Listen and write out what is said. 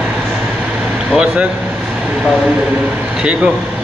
और सर ठीक हो?